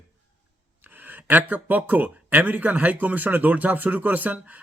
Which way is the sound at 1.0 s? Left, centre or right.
Right.